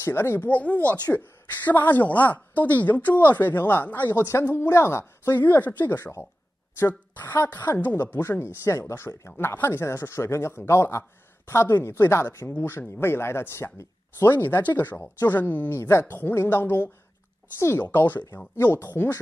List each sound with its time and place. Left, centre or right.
0.0 s speech: left
0.5 s a woman's voice: left
7.6 s a woman's voice: left